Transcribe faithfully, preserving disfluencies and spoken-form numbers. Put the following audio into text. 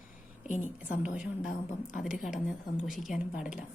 ഇനി സന്തോഷം ഉണ്ടാകുമ്പം അതിര് കടന്ന് സന്തോഷിക്കാനും പാടില്ല.